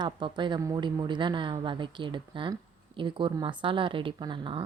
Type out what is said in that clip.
அப்பப்போ இதை மூடி மூடி தான் நான் வதக்கி எடுத்தேன். இதுக்கு ஒரு மசாலா ரெடி பண்ணலாம்.